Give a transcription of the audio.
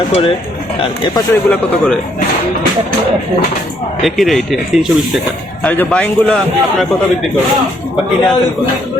করে। আর এ পাশের এগুলো কত করে? একই রেটে 320 টাকা। আর এই যে বাইংগুলো আপনার কত বিক্রি করবেন বা কিনে আছেন কত?